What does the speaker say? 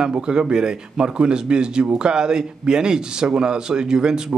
Buu kaga biiray. Marquinhos PSG buu ka aaday. Pjanic isaguna Juventus.